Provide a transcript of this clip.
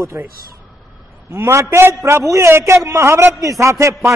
રહીશ. માટે જ પ્રભુએ એક એક મહાવ્રતની સાથે પાંચ.